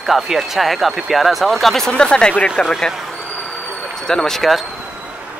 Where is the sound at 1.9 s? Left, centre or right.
Centre.